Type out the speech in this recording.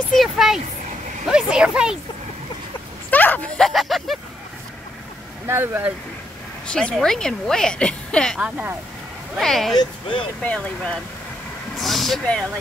See your face. Let me see your face. Stop. No, Rosie. She's wringing wet. I know. Hey. It's the belly rub. On your belly.